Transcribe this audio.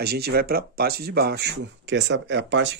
A gente vai para a parte de baixo, que essa é a parte.